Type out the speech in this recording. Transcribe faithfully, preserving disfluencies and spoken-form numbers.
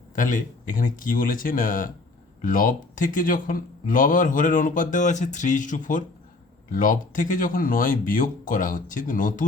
তাহলে এখানে কি বলেছে না, লব থেকে যখন লব আর হরের অনুপাত দেওয়া আছে three is to four, লব থেকে যখন নয় বিয়োগ করা হচ্ছে, তো নতুন।